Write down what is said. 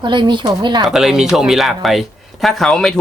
ก็เลยมีโชคมีลาภ เขาก็เลยมีโชคมีลาภไป ถ้าเขาไม่